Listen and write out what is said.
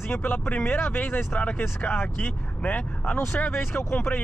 Pela primeira vez na estrada com esse carro aqui, né? A não ser a vez que eu comprei.